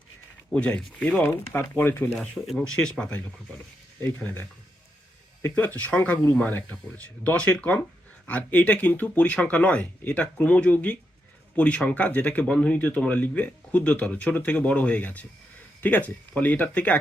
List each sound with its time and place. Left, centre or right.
0.5 s speech: centre
1.7 s speech: left
2.1 s speech: centre
5.4 s speech: left